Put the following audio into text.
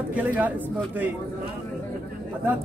Keligaa ismooday haddaad.